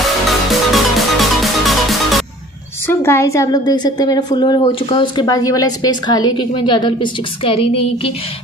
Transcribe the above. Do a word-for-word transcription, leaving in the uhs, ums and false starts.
So guys आप लोग देख सकते हैं मेरा फुल होल हो चुका है। उसके बाद ये वाला स्पेस खाली है क्योंकि मैं ज़्यादा लिपस्टिक्स कैरी नहीं की।